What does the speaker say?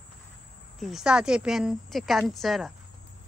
底下这边就甘蔗了。